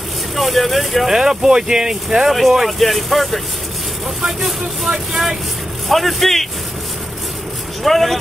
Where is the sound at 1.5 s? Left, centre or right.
Right.